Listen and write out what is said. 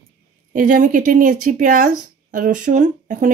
এই যে আমি কেটে নিয়েছি পেঁয়াজ আর রসুন, এখন।